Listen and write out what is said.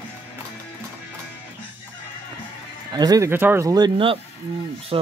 I see the guitar is lidding up, so.